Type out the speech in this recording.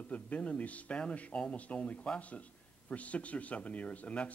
They've been in these Spanish almost only classes for 6 or 7 years, and that's